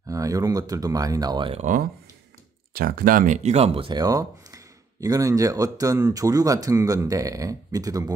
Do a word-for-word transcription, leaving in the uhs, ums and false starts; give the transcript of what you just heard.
아, 이런 것들도 많이 나와요. 자, 그 다음에 이거 한번 보세요. 이거는 이제 어떤 조류 같은 건데 밑에도.